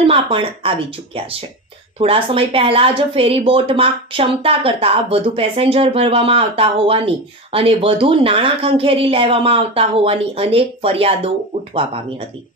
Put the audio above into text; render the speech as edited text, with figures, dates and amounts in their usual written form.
માં પણ આવી ચૂક્યા છે. થોડા સમય પહેલા જ ફેરીબોટમાં ક્ષમતા કરતા વધુ પેસેન્જર ભરવામાં આવતા હોવાની અને વધુ નાણાં ખંખેરી લેવામાં આવતા હોવાની અનેક ફરિયાદો ઉઠવા પામી હતી.